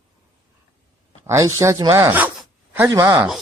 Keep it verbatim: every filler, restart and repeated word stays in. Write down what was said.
아이씨, 하지 마. 하지 마.